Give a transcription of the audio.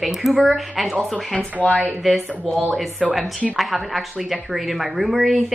Vancouver, and also hence why this wall is so empty. I haven't actually decorated my room or anything.